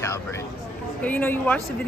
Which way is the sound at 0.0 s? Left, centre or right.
Centre.